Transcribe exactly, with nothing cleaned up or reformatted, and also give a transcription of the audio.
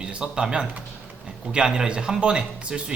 이제 썼다면 네, 그게 아니라 이제 한 번에 쓸 수.